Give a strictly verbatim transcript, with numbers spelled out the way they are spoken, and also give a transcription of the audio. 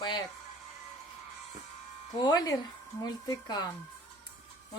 Пек. Колір мультикам.